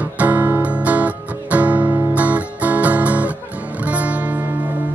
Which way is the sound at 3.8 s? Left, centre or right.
Centre.